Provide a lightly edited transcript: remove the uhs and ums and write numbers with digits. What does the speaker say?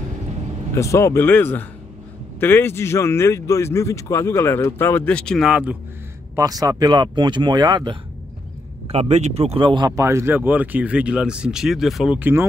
Pessoal, beleza? 3 de janeiro de 2024, viu, galera? Eu tava destinado a passar pela Ponte Moiada. Acabei de procurar o rapaz ali agora que veio de lá nesse sentido. Ele falou que não